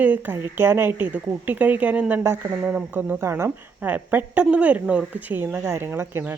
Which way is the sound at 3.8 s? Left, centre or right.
Right.